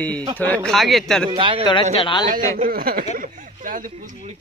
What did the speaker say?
थोड़ा खा गए, थोड़ा चढ़ा लेते।